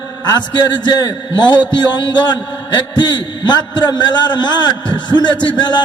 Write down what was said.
আজকের যে মহতি অঙ্গন, একটি মাত্র মেলার মাঠ, শুনেছি মেলার।